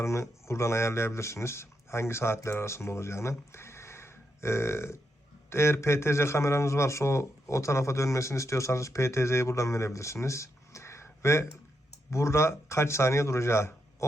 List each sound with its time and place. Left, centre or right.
0.0 s a man's voice: left